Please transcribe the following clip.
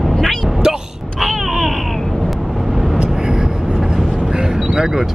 Nein! Doch! Oh! Na gut.